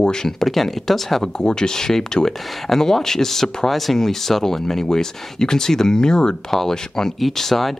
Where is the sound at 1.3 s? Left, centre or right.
Left.